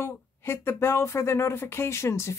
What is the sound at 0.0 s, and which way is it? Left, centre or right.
Speech, left.